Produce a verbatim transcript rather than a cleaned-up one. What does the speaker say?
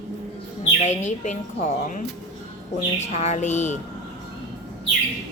ใบนี้เป็นของ คุณชาลี